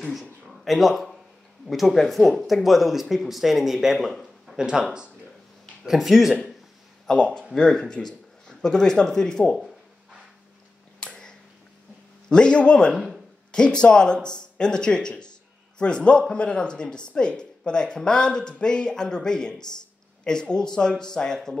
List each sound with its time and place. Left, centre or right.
0.1 s speech: centre
5.9 s speech: centre
7.2 s speech: centre
11.0 s a sound: centre
12.3 s speech: centre
12.9 s a sound: centre
13.5 s speech: centre